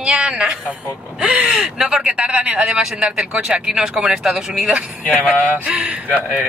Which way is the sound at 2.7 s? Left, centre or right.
Centre.